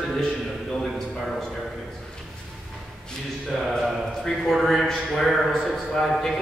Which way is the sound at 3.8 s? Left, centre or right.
Centre.